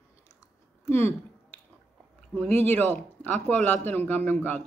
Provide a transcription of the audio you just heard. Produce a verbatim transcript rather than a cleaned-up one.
Mm. Vi dirò, acqua o latte non cambia un cazzo.